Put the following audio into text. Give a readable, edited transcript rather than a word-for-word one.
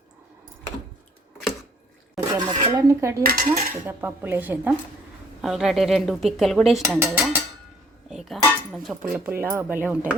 ముక్కలన్నీ కట్ చేసిన ఇక పప్పులు వేసేద్దాం. ఆల్రెడీ 2 పిక్కలు కూడా వేసినాం కదా. ఇక మంచిగా పుల్ల పుల్ల భలే ఉంటుంది.